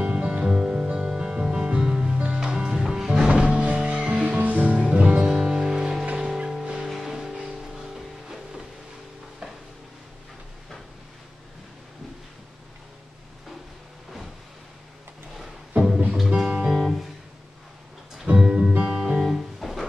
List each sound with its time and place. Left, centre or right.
0.0 s music: right
0.5 s music: centre
16.3 s music: centre
16.7 s music: centre
18.2 s music: centre